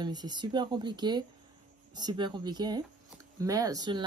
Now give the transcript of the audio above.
C'est super compliqué. Super compliqué, hein? Mais.